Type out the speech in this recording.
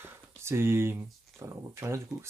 C'est... Enfin, on voit plus rien du coup.